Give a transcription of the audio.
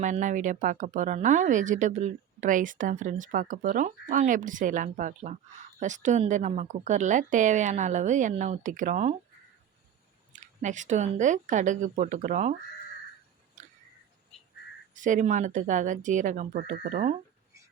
என்ன வீடியோ பார்க்க போகிறோன்னா வெஜிடபிள் ரைஸ் தான் ஃப்ரெண்ட்ஸ் பார்க்க போகிறோம். வாங்க எப்படி செய்யலான்னு பார்க்கலாம். ஃபஸ்ட்டு வந்து நம்ம குக்கரில் தேவையான அளவு எண்ணெய் ஊற்றிக்கிறோம். நெக்ஸ்ட்டு வந்து கடுகு போட்டுக்கிறோம். செரிமானத்துக்காக ஜீரகம் போட்டுக்கிறோம்.